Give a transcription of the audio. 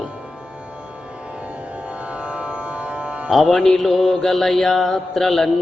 అవనిలో గల యాత్రలన్నీ.